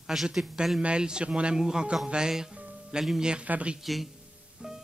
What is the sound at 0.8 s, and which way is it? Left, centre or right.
Speech, right.